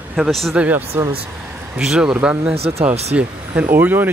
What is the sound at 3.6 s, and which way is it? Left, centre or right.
Speech, right.